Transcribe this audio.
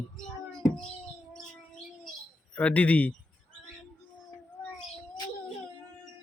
এবার দিদি।